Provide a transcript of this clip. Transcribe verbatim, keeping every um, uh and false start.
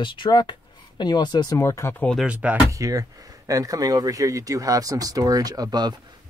This truck. And you also have some more cup holders back here. And coming over here, you do have some storage above.